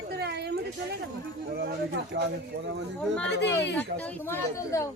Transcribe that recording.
এর মধ্যে চলে গেল। তোমার আঁচল দাও।